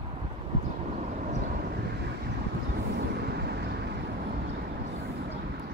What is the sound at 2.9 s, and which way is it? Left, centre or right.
Vehicle, right.